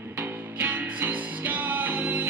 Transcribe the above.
Can't see sky.